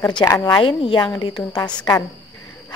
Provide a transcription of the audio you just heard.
Pekerjaan lain yang dituntaskan.